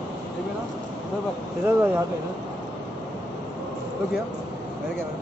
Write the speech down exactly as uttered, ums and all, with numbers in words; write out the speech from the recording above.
एक ना इधर भाई, इधर भाई, यहाँ पे इधर। Look here, मेरे कैमरे।